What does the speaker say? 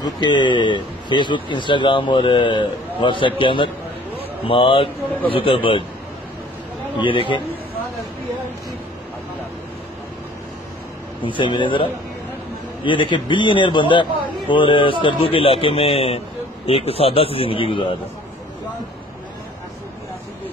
के Facebook, Instagram और WhatsApp के अंदर मार्क जुकरबर्ग, ये देखें, इनसे मिलें जरा। ये देखें, बिलियनियर बंदा है और स्कर्दू के इलाके में एक सादा सी जिंदगी गुजार रहा है।